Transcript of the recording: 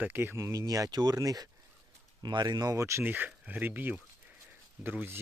Таких мініатюрних мариновочних грибів, друзі.